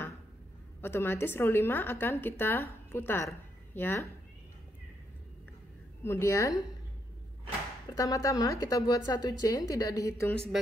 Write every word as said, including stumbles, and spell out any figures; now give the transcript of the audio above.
Otomatis row lima akan kita putar ya. Kemudian pertama-tama kita buat satu chain, tidak dihitung sebagai